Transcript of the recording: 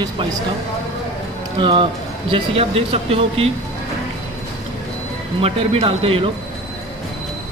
Spice का। जैसे कि आप देख सकते हो कि मटर भी डालते हैं ये लोग।